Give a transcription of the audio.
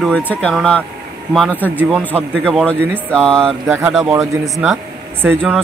রয়েছে, কেননা মানুষের জীবন সব থেকে বড় জিনিস, আর দেখাটা বড় জিনিস না। সেই জন্য।